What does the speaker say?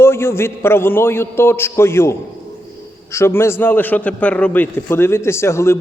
Відправною точкою, щоб ми знали, що тепер робити, подивитися глибоко.